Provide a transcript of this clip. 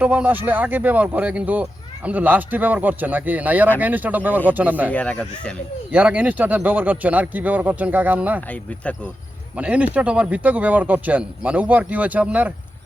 আমরা আসলে আগে ব্যবহার করে, কিন্তু আপনি তো লাস্টে ব্যবহার করছেন নাকি? না এর আগে ইনস্টাটপ ব্যবহার করছেন আপনি? এর আগে দিছি আমি। এর আগে ইনস্টাটপ ব্যবহার করছেন, আর কি ব্যবহার করছেন কাকা আপনার? এই বৃত্তাকু। মানে ইনস্টাটপ আর ভিত্তাকু ব্যবহার করছেন, মানে উপহার কি হয়েছে আপনার?